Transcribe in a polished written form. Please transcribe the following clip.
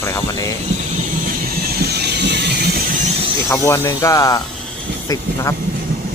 เลยครับวันนี้ อีกขบวนหนึ่งก็10นะครับ